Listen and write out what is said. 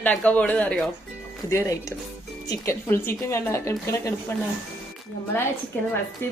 ഉണ്ടാക്കാൻ പോണെന്ന് അറിയോ? പുതിയൊരു item chicken, full chicken കണ്ട കിടക്കണ കിടപ്പുണ്ടാ. നമ്മളെ ചിക്കൻ ഫസ്റ്റ്.